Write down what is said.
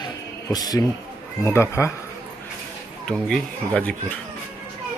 Paschim মুদাফা, Tongi, Gazipur.